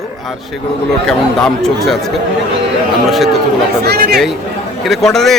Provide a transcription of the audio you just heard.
আর সেগুলোর কেমন দাম চলছে আজকে, আমরা সেই তথ্যগুলো আপনাদের দেই। কিরে কটা রে?